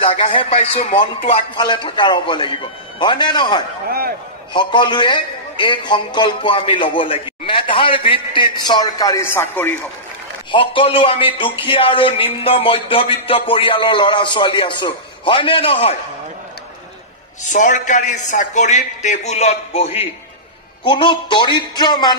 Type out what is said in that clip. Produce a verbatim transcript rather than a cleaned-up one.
জাগাহে পাইছো, মনটো আগফালে থকাৰ হ'ব লাগিব, হয়নে নহয়? সকলোৱে এই সংকল্প আমি ল'ব লাগিব। মেধাৰ ভিত্তিত চৰকাৰী চাকৰি হ'ব। সকলো আমি দুখীয়া আৰু নিম্ন মধ্যবিত্ত পৰিয়ালৰ ল'ৰা ছোৱালী আছো, হয়নে নহয়? চৰকাৰী চাকৰিত টেবুলত বহি কোনো দৰিদ্ৰ মানুহ।